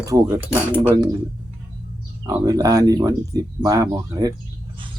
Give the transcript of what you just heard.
ธูปก็นั่งเบิ่ง เอาเวลานี้มันสิมาบ่ เฮ็ด